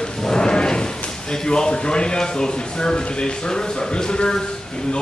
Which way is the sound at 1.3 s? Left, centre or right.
Centre.